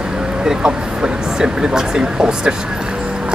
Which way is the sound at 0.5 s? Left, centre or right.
Right.